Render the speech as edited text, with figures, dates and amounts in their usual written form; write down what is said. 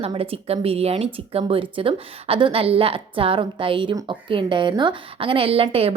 നമ്മുടെ chicken biryani, chicken പൊരിച്ചതും അത് നല്ല അച്ചാറും തൈരും ഒക്കെ ഉണ്ടായിരുന്നു. അങ്ങനെ എല്ലാം ടേബിൾ.